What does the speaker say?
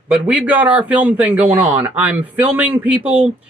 But we've got our film thing going on. I'm filming people.